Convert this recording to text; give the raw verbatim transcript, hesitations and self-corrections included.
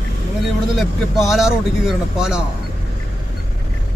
അങ്ങനെ ഇവിടുന്ന് ലെഫ്റ്റ് പാലാ റോട്ടിക്ക് കയറണം. പാലാ.